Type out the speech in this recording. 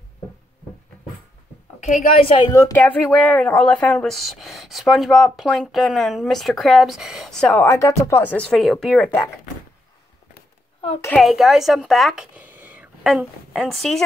Okay, guys, I looked everywhere, and all I found was SpongeBob, Plankton, and Mr. Krabs. So I got to pause this video. Be right back. Okay, guys, I'm back. And season